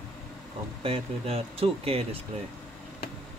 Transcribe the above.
Compared with the 2K display.